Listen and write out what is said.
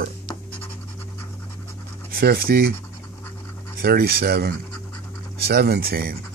50, 37, 17.